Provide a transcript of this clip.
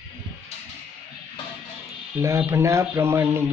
લાભના પ્રમાણની.